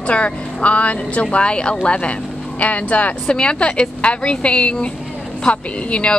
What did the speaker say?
On July 11th. And Samantha is everything puppy. You know,